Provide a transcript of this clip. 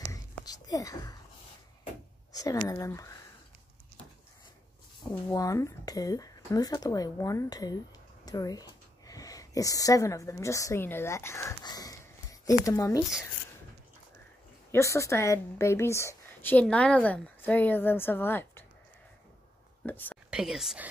Just there. 7 of them. 1, 2. Move out the way. 1, 2, 3. There's 7 of them, just so you know that. There's the mummies. Your sister had babies. She had 9 of them. 3 of them survived. That's piggers.